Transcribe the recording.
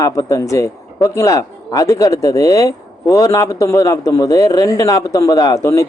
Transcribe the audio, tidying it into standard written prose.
45. ஓகேங்களா? அதுக்கு அடுத்தது ஓர் 49 49, 2 49ஆ?